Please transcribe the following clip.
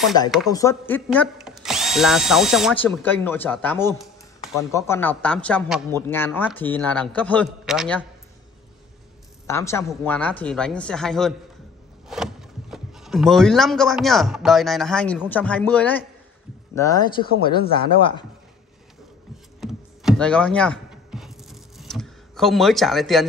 Con đẩy có công suất ít nhất là 600W trên một kênh, nội trở 8 ôm. Còn có con nào 800 hoặc 1000W thì là đẳng cấp hơn các bác nhá. 800 hoặc 1000W thì đánh sẽ hay hơn. Mới lắm các bác nhá. Đời này là 2020 đấy. Đấy, chứ không phải đơn giản đâu ạ. Đây các bác nhá. Không mới trả lại tiền.